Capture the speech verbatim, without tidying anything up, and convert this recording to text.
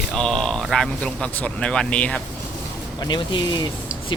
เอ่อร้านเมืองตะลุงผักสดในวันนี้ครับ วันนี้วันที่